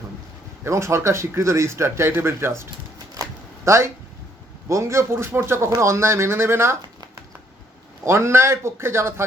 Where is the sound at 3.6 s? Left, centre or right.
Right.